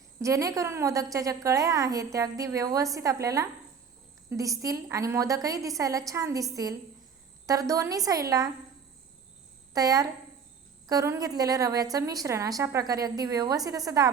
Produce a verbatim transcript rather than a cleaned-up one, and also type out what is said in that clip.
जेणेकरून मोदकच्या ज्या कळ्या आहेत त्या अगदी व्यवस्थित आपल्याला दिसतील आणि मोदकही दिसायला छान दिसतील. तर दोन्ही साईडला तयार करून घेतलेलं रव्याचं मिश्रण अशा प्रकारे अगदी व्यवस्थित असं दाब.